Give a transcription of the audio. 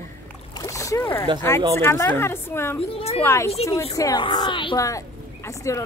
Sure. That's how we all I learned how to swim twice, two attempts, but I still don't.